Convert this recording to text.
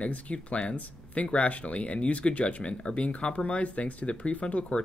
Execute plans, think rationally, and use good judgment are being compromised thanks to the prefrontal cortex.